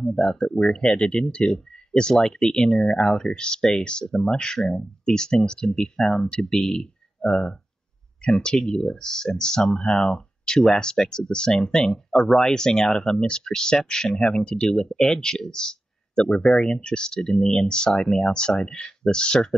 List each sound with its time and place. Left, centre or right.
0.0 s speech: centre